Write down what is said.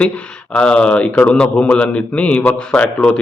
ఇక్కడ ఉన్న భూములన్నింటినీ వక్ఫ్ యాక్ట్లో.